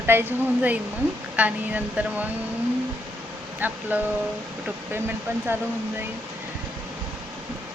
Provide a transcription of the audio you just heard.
होऊन जाईल मग आणि नंतर मग आपलं पेमेंट पण चालू होऊन जाईल.